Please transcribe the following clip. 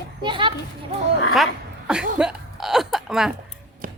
นี่ครับ ครับ มา